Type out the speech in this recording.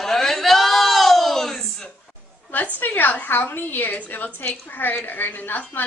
What are those? Let's figure out how many years it will take for her to earn enough money.